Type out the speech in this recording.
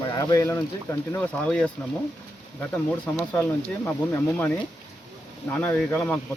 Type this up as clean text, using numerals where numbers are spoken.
50 ఏళ్ళ నుంచి కంటిన్యూగా సాగు చేస్తున్నాము. గత 3 సంవత్సరాల నుంచి మా భూమి అమ్మమని నానా విధాలు మాకు.